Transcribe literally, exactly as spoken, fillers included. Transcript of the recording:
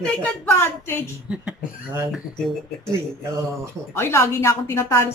Take advantage. One, two, three. Oh. Ay, lagi niya akong tinatalo.